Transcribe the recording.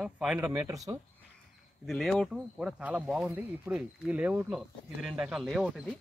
500 metres. ఇది layout కూడా చాలా బాగుంది. ఇప్పుడు ఈ లేఅవుట్లో ఇది 2 ఎకరాల లేఅవుట్ ఇది.